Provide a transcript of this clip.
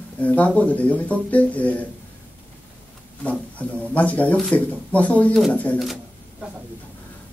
バーコードで読み取って、間違いを防ぐと、そういうような使い方がされると。